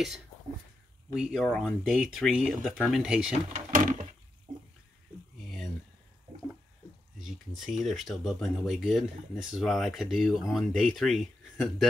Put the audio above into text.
We are on day 3 of the fermentation, and as you can see, they're still bubbling away good. And this is what I like to do on day 3.